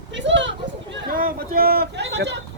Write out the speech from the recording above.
자, 맞죠?